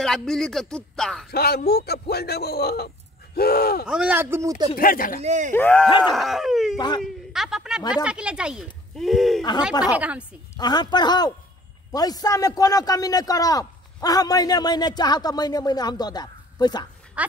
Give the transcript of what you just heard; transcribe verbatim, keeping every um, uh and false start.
बिल्ली के कुत्ता साल मुंह के फोड़ देबो हम। हमला तू मुंह तो फेर झगड़ा। आप अपना बच्चा के लिए जाइए, नहीं पढ़ेगा हमसे। अहाँ पढ़ाओ, पैसा में कोनो कमी नहीं करब। अहाँ महीने महीने चाहो तो महीने महीने हम दऽ देब पैसा।